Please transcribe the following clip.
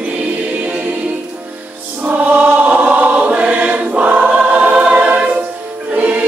Small and white.